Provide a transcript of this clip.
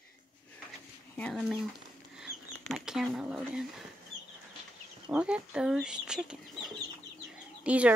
Here, let me my camera load in. Look at those chickens. These are